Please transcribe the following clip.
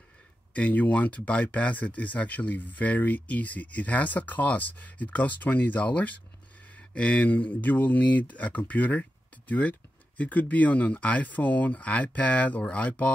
and you want to bypass it, it's actually very easy. It has a cost. It costs $20, and you will need a computer to do it. It could be on an iPhone, iPad, or iPod.